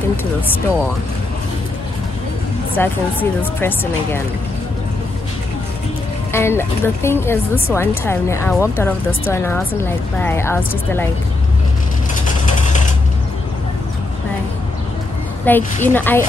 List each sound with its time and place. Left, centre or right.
2.8 s speech: centre
6.3 s speech: centre
12.4 s mechanisms: centre
15.4 s speech: centre